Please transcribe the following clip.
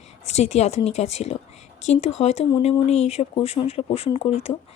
স্মৃতি আধুনিকা ছিল, কিন্তু হয়তো মনে মনে এইসব কুসংস্কার পোষণ করিত।